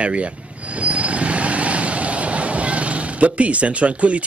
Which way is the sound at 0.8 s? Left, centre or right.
Right.